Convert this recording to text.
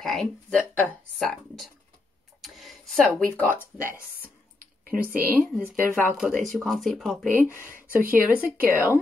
Okay, the sound. So we've got this. Can you see? There's a bit of Velcro there, so you can't see it properly. So here is a girl.